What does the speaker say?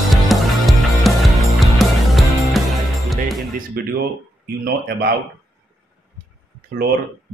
Today in this video you know about floor.